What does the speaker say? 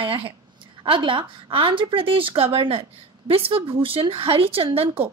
है। अगला, आंध्र प्रदेश गवर्नर बिस्वभूषण हरिचंदन को